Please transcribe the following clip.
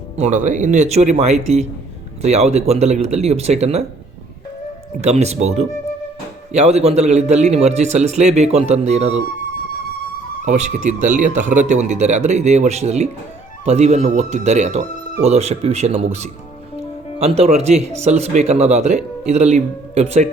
ನೋಡಿದ್ರೆ, ಇನ್ನು ಹೆಚ್ಚುವರಿ ಮಾಹಿತಿ ಅಥವಾ ಯಾವುದೇ ಗೊಂದಲಗಳಿದ್ದಲ್ಲಿ ವೆಬ್ಸೈಟನ್ನು ಗಮನಿಸಬಹುದು. ಯಾವುದೇ ಗೊಂದಲಗಳಿದ್ದಲ್ಲಿ ನೀವು ಅರ್ಜಿ ಸಲ್ಲಿಸಲೇಬೇಕು ಅಂತಂದು ಏನಾದರೂ ಅವಶ್ಯಕತೆ ಇದ್ದಲ್ಲಿ ಅಥವಾ ಅರ್ಹತೆ ಹೊಂದಿದ್ದರೆ, ಆದರೆ ಇದೇ ವರ್ಷದಲ್ಲಿ ಪದವಿಯನ್ನು ಓದ್ತಿದ್ದರೆ ಅಥವಾ ಹೋದ ವರ್ಷ ಪಿಯುಸಿಯನ್ನು ಮುಗಿಸಿ ಅಂಥವ್ರು ಅರ್ಜಿ ಸಲ್ಲಿಸಬೇಕನ್ನೋದಾದರೆ ಇದರಲ್ಲಿ ವೆಬ್ಸೈಟ್.